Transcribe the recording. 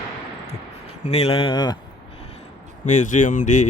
Inilah museum di